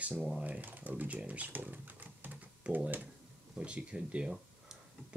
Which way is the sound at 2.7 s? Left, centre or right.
Right.